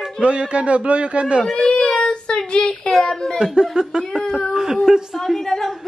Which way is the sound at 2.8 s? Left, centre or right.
Centre.